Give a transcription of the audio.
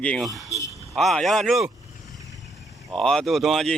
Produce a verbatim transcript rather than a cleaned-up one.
Daging. Ha, jalan dulu. Ah, tu Tuan Haji.